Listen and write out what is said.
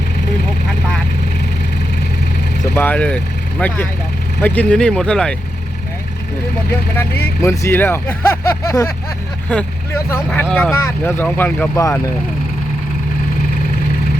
16,000 บาท สบายเลย ไม่กิน สบายหรอก ไม่กินอยู่นี่หมดเท่าไหร่ ไหนนี่หมดเยอะกว่านั้นอีก 14,000แล้ว เหลือ2,000กลับบ้าน เหลือ2,000กลับบ้านเลย